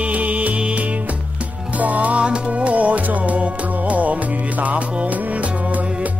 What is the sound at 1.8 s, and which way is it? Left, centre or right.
Music, right.